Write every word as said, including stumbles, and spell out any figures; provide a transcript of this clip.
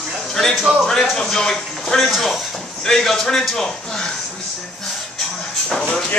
Turn into him. Turn into him, Joey. Turn into him. There you go. Turn into him.